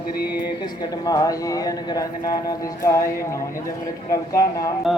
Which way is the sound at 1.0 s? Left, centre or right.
Centre.